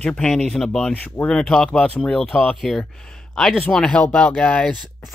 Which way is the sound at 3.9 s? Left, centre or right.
Left.